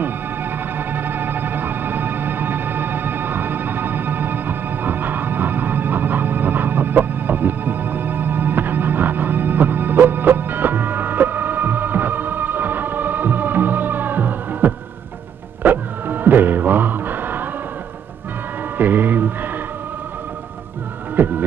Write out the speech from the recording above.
தேவா, ஏன் என்னை